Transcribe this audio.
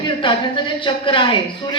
फिरतात, ह्यांचं जे चक्र आहे सूर्य.